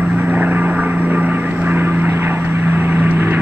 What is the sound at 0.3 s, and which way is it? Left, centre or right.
Vehicle, right.